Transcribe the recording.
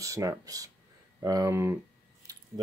Snaps.